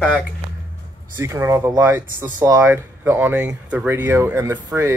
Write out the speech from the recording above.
Pack, so you can run all the lights, the slide, the awning, the radio, and the fridge.